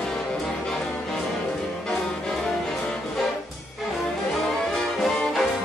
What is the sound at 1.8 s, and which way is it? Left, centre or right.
Music, centre.